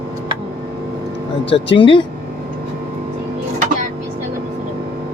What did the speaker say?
আচ্ছা, চিংড়ি? চিংড়ি 4 পিস থাকবে 200 টাকা।